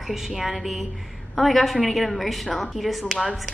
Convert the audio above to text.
Christianity. Oh my gosh, I'm gonna get emotional. He just loves